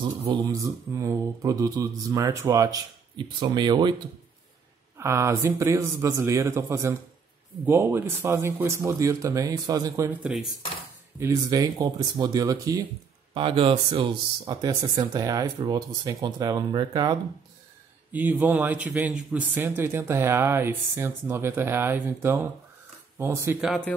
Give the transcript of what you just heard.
Volumes no produto do smartwatch Y68, as empresas brasileiras estão fazendo igual eles fazem com esse modelo também, eles fazem com o M3. Eles vêm, compram esse modelo aqui, paga seus até R$ 60, por volta você vai encontrar ela no mercado, e vão lá e te vendem por R$ 180, R$ 190. Então, vamos ficar atentos.